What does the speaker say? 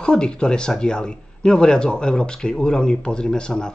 Obchody, ktoré sa diali. Nehovoriac o európskej úrovni, pozrime sa na